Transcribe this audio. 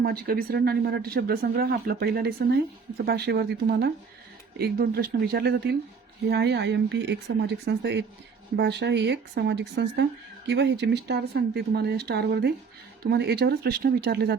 सामाजिक अभिसरण आणि मराठी शब्दसंग्रह हा आपला पहिला लेसन आहे. याचं भाषेवरती तुम्हाला एक दोन प्रश्न विचारले जातील. हे आहे IMP, एक सामाजिक संस्था, एक भाषा ही एक सामाजिक संस्था किंवा ह्याचे मी स्टार सांगते तुम्हाला, या स्टारवरती तुम्हाला याच्यावरच प्रश्न विचारले जातील.